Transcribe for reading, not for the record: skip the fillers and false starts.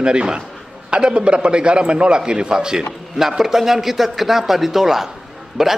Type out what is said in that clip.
Menerima. Ada beberapa negara menolak ini vaksin. Nah, pertanyaan kita, kenapa ditolak? Berarti